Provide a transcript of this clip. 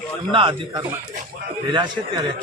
એમના અધિકાર માટે લડ્યા છે. ત્યારે.